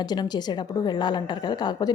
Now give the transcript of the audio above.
నిమజ్జనం చేసేటప్పుడు వెళ్ళాలంటారు కదా, కాకపోతే.